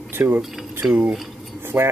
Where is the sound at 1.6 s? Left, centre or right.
Right.